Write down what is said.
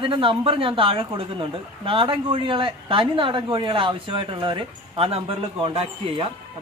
അതിന്റെ നമ്പർ ഞാൻ താഴെ കൊടുക്കുന്നുണ്ട്. നാടൻ കോഴികളെ, തനി നാടൻ കോഴികളെ ആവശ്യമായിട്ടുള്ളവർ ആ നമ്പറിൽ കോൺടാക്ട് ചെയ്യാം.